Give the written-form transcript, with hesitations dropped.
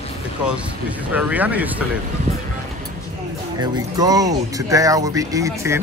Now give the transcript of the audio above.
Because this is where Rihanna used to live. Here we go. Today I will be eating.